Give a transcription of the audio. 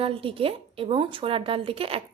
ডালটিকে এবং ছোলার ডালটিকে এক।